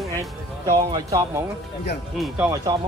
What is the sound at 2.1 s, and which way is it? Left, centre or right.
Speech, centre.